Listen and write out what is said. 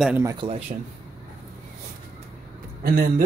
That in my collection. And then